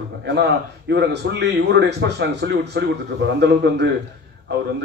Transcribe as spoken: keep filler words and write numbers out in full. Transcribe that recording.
இருக்கும். ஏன்னா இவர் அங்கே சொல்லி இவருடைய எக்ஸ்பிரஷன் அங்கே சொல்லி சொல்லி கொடுத்துட்டு இருப்பார். அந்த அளவுக்கு வந்து அவர் வந்து.